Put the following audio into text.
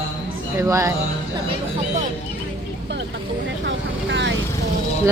ไปไหว้ แต่ไม่รู้เขาเปิดประตูให้เข้าข้างใต้